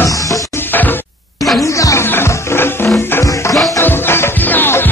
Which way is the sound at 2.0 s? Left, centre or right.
Left.